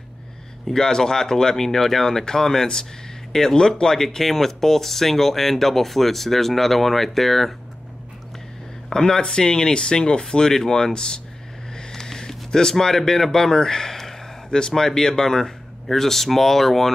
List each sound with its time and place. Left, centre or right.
0.7 s speech: centre
8.9 s speech: left
11.9 s a sound: centre
12.4 s speech: centre